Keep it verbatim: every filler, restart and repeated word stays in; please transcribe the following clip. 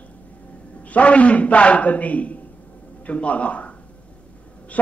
Sorry you bowed the knee to Moloch.